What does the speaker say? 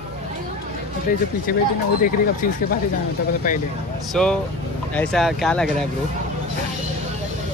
मतलब जो पीछे बैठी ना, वो देख रही है कब से इसके पास ही जाना होता मतलब पहले। सो ऐसा क्या लग रहा है ब्रो?